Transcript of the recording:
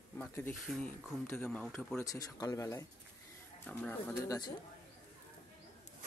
মাকে দেখিয়ে নিই, ঘুম থেকে মা উঠে পড়েছে সকালবেলায়। আমরা আমাদের কাছে।